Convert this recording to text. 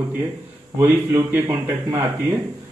होती है वही फ्लूइड के कांटेक्ट में आती है।